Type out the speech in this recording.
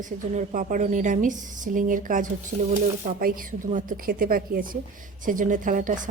সেজন্য ওর পাপারও নিরামিষ, সিলিংয়ের কাজ হচ্ছিলো বলে ওর পাপাই শুধুমাত্র খেতে বাকি আছে, সেজন্য থালাটা।